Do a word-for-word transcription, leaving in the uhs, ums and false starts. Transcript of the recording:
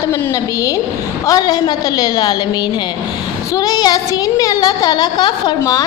नबीन और रहमतुल लिल आलमीन है। सूरह यासीन में अल्लाह ताला का फरमान।